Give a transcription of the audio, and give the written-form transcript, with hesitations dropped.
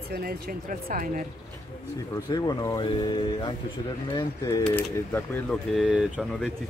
Del centro Alzheimer. Sì, proseguono e anche celermente, e da quello che ci hanno detto i